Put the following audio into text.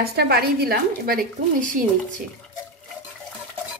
গ্যাসটা বাড়িয়ে দিলাম, এবার একটু মিশিয়ে নিচ্ছি।